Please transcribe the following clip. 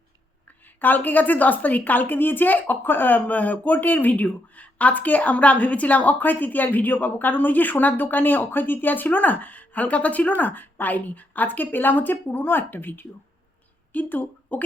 কালকে গেছে 10 তারিখ, কালকে দিয়েছে অক্ষয় কোর্টের ভিডিও। আজকে আমরা ভেবেছিলাম অক্ষয় তৃতীয়ার ভিডিও পাবো, কারণ ওই যে সোনার দোকানে অক্ষয় তৃতীয়া ছিল না, হালখাতা ছিল না, পাইনি। আজকে পেলাম হচ্ছে পুরনো একটা ভিডিও, কিন্তু ওকে।